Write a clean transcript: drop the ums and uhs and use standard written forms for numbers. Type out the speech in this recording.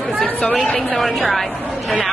Because there's so many things I want to try. And now